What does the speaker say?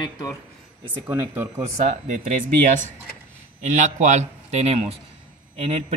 Este conector consta de tres vías, en la cual tenemos en el